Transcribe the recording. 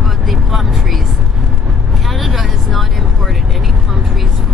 About the plum trees. Canada has not imported any plum trees.